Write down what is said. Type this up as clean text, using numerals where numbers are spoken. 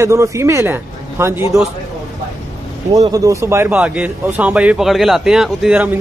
दोनों फीमेल हैं। हाँ जी दोस्त, वो देखो दोस्तों बाहर भाग गए और शाम भाई भी पकड़ के लाते हैं, उतनी देर हम।